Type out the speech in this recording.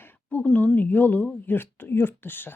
Bunun yolu yurt dışı.